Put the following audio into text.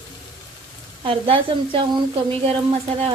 अर्धा चमचाहून कमी गरम मसाला.